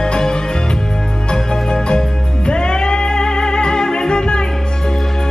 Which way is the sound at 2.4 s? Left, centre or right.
Left.